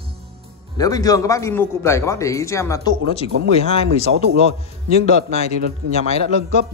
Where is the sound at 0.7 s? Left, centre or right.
Centre.